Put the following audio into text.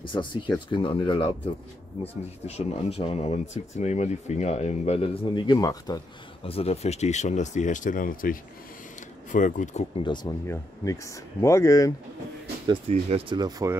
Ist aus Sicherheitsgründen auch nicht erlaubt, da muss man sich das schon anschauen, aber dann zückt sich noch immer die Finger ein, weil er das noch nie gemacht hat. Also da verstehe ich schon, dass die Hersteller natürlich vorher gut gucken, dass man hier nichts morgen, dass die Hersteller vorher